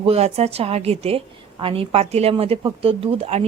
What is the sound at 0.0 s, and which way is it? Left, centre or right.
A woman's voice, right.